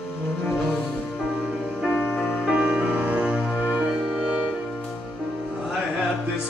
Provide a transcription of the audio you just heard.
I had this